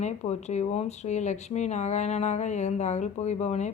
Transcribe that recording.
போற்றி. ஓம் ஸ்ரீ லக்ஷ்மி நாராயணனாக இருந்து அருள் புரிபவனே.